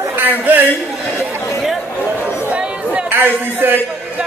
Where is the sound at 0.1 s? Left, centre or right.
Right.